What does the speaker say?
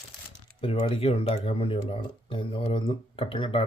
പരിപാടിക്ക് ഉണ്ടാക്കാൻ വേണ്ടിയുള്ളതാണ്. ഞാൻ ഓരോന്നും ഘട്ടം ഘട്ടമായിട്ട്.